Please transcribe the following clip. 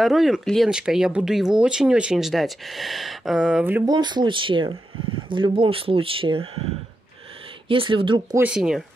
Здоровьем. Леночка, я буду его очень-очень ждать. В любом случае, если вдруг к осени